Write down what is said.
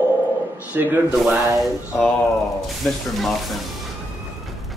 Sigurd the Wise. Oh, Mr. Muffin.